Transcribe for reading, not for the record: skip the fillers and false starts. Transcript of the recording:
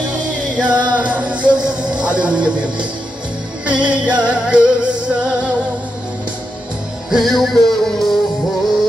Minha canção, aleluia, Deus. Minha canção e o meu louvor.